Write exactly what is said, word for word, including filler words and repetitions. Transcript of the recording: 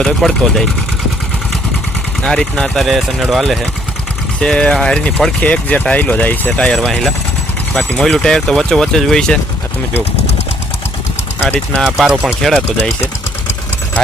બધો પડતો જાય. આ રીતના અત્યારે સનેડો હાલે છે. છે હારની પડખે એક જે હાઈલો જાય છે ટાયર વાહિલા. બાકી મોયલું ટાયર તો વચ્ચે વચ્ચે જ હોય છે. આ તમે જો, આ રીતના પારો પણ ખેડાતો જાય છે.